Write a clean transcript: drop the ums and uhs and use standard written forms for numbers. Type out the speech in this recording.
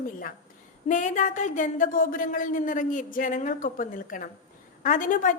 നേതാക്കൾ ദന്തഗോപുരങ്ങളിൽ നിന്നിറങ്ങി ജനങ്ങൾക്കൊപ്പം നിൽക്കണം. അതിനു.